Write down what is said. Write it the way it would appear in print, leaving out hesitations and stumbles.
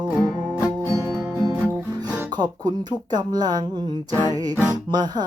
ก ขอบคุณทุกกำลังใจ มาหา